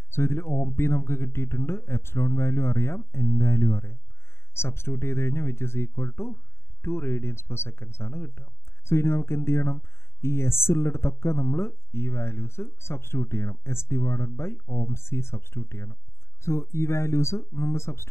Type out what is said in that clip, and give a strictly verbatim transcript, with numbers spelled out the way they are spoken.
So ഇതിൽ ഓം P നമുക്ക് കിട്ടിയിട്ടുണ്ട്, എപ്സിലോൺ വാല്യൂ അറിയാം, എൻ വാല്യൂ അറിയാം. സബ്സ്റ്റിറ്റ്യൂട്ട് ചെയ്ത് കഴിഞ്ഞാൽ which is equal to two radians per seconds ആണ് കിട്ടുക. സോ ഇനി നമുക്ക് എന്ത് ചെയ്യണം? ഈ എസ് ഉള്ളിടത്തൊക്കെ നമ്മൾ ഈ വാല്യൂസ് സബ്സ്റ്റിറ്റ്യൂട്ട് ചെയ്യണം. S divided by ohm C substitute ചെയ്യണം. സോ ഈ വാല്യൂസ് നമ്മൾ സബ്സ്റ്റിറ്റ്യൂട്ട്.